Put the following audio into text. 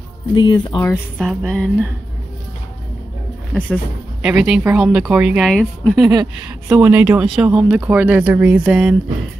These are 7. This is everything for home decor, you guys. So when I don't show home decor, there's a reason.